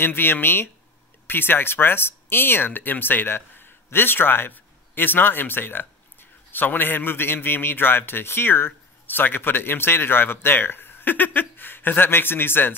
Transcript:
NVMe, PCI Express, and mSATA. This drive is not mSATA. So I went ahead and moved the NVMe drive to here so I could put an mSATA drive up there. If that makes any sense.